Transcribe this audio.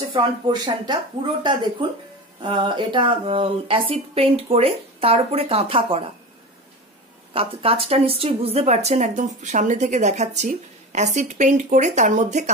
Front পোর্শনটা পুরোটা দেখুন, এটা অ্যাসিড পেইন্ট করে তার উপরে কাঁথা করা। কাজটা নিশ্চয়ই বুঝতে পারছেন, একদম সামনে থেকে দেখাচ্ছি। অ্যাসিড পেইন্ট করে তার মধ্যে।